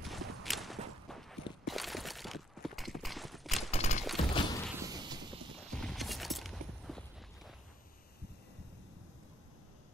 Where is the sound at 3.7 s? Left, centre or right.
Left.